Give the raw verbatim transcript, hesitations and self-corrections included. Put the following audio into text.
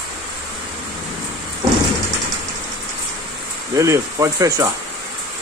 Beleza, pode fechar.